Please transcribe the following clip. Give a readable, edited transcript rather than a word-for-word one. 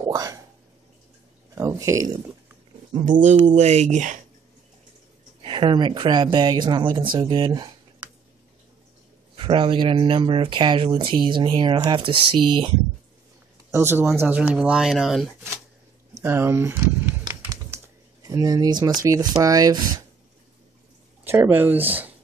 Okay, the blue leg hermit crab bag is not looking so good. Probably got a number of casualties in here. I'll have to see. Those are the ones I was really relying on. And then these must be the 5 turbos.